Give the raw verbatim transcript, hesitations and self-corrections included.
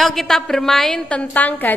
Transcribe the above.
Ayo kita bermain tentang gajah.